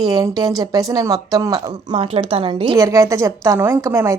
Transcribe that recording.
ఏంటి అని చెప్పేసి నేను మొత్తం మాట్లాడతానండి, క్లియర్గా అయితే చెప్తాను. ఇంకా మేమైతే